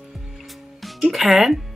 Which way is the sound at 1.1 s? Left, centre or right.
Centre.